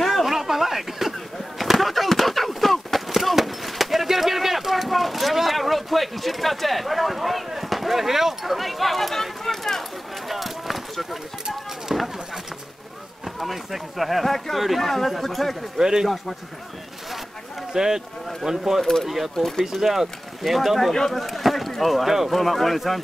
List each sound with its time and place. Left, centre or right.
0.0 s a sound: centre
13.4 s speech: centre
15.8 s speech: centre
17.7 s speech: centre
18.8 s speech: centre
19.0 s speech: centre
19.3 s speech: centre
19.6 s speech: centre